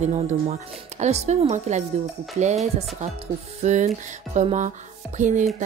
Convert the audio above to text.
Venant de moi. Alors, j'espère vraiment que la vidéo vous plaît, ça sera trop fun. Vraiment, prenez une